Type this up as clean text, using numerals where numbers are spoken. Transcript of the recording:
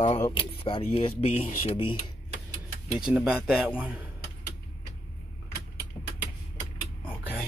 Oh, got a USB. She'll be bitching about that one. Okay.